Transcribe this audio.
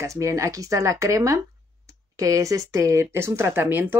Miren, aquí está la crema, que es un tratamiento.